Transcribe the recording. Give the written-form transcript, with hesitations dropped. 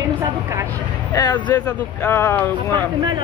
Menos a do caixa. É, às vezes a do... A parte melhor.